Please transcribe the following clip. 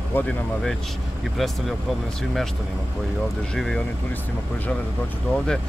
Godinama već i predstavljao problem svim meštanima koji ovde žive i onim turistima koji žele da dođu do ovde.